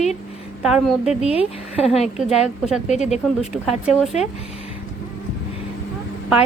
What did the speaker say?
তার মধ্যে দিয়েই একটু যাই হোক প্রসাদ পেয়েছি। দেখুন দুষ্টু খাচ্ছে বসে।